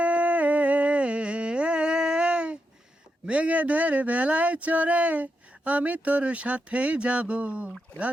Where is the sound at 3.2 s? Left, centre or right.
Right.